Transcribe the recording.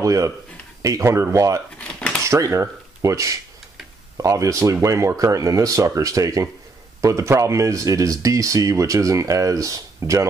A 800 watt straightener, which obviously way more current than this sucker's taking. But the problem is it is DC, which isn't as gentle.